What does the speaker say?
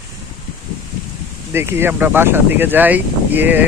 দেখি আমরা বাসার দিকে যাই, গিয়ে।